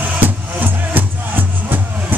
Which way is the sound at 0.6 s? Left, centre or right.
Right.